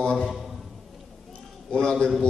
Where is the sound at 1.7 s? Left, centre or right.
Left.